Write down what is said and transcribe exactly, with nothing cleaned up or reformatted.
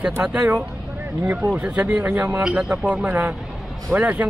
Siya tatayo, hindi niyo po sasabihin kanyang mga plataforma na wala siyang.